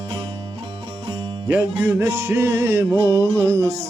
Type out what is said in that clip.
Gel güneşim olasın.